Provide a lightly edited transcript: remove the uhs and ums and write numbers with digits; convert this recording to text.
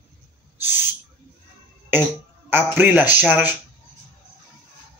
A pris la charge.